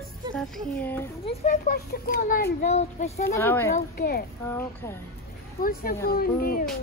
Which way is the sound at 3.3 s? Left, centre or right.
Centre.